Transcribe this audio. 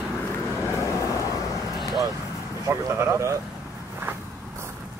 Mark, Mark with the hood up?